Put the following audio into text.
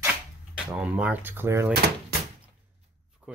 It's all marked clearly. Of course.